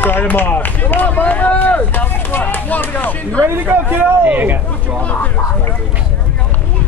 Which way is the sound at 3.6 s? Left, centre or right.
Right.